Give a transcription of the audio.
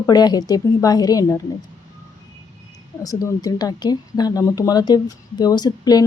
कपडे आहेत ते पण बाहेर येणार नाहीत. असं 2-3 टाके घाला, मग तुम्हाला ते व्यवस्थित प्लेन.